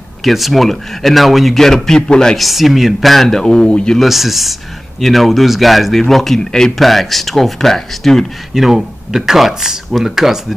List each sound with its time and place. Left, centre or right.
0.2 s speech: centre
2.3 s speech: centre
3.6 s speech: left
3.9 s speech: centre
8.5 s speech: centre